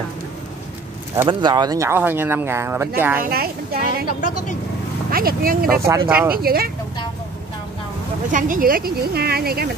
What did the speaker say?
Bánh giò nó nhỏ hơn nha, 5.000 là bánh chay. Đấy, bánh chay. Trong đó có cái bánh nhật nhân đậu xanh thôi. Cái giữa. Đậu xanh cái giữa, cái giữa ngay này cái mình.